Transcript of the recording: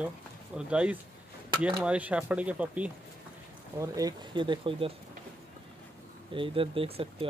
और गाइस ये हमारे शेफर्ड के पपी, और एक ये देखो इधर, ये इधर देख सकते हो।